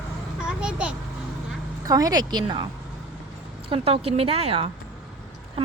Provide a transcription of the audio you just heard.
เขาให้เด็กกินนะ เขาให้เด็กกินเหรอ คนโตกินไม่ได้เหรอ?